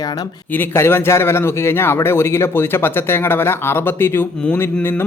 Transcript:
ഇനി കരുവഞ്ചാല വില നോക്കിക്കഴിഞ്ഞാൽ അവിടെ 1 കിലോ പൊതിച്ച പച്ചത്തേങ്ങയുടെ വില 63-ൽ നിന്നും